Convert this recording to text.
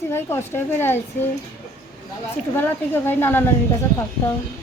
ভাই কষ্ট করে আছি, ছোটবেলা থেকে ভাই নানা নানির কাছে থাকতাম।